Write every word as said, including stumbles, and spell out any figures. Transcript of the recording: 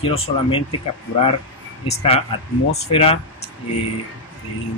Quiero solamente capturar esta atmósfera eh, de